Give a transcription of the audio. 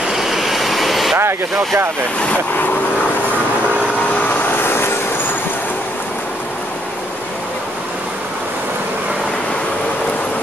Dai, che se no cade.